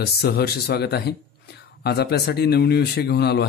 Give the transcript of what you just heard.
सहर्ष स्वागत आहे. आज आपल्यासाठी नवीन विषय घेऊन आलो.